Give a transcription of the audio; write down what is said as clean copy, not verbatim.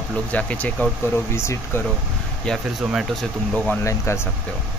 आप लोग जाके चेकआउट करो, विजिट करो, या फिर जोमेटो से तुम लोग ऑनलाइन कर सकते हो।